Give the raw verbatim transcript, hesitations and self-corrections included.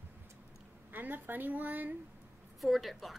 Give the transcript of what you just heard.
I'm the funny one. Four dirt blocks.